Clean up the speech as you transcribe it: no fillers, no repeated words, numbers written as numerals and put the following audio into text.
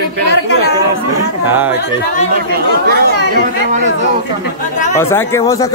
Ah, ok. O sea que vos sos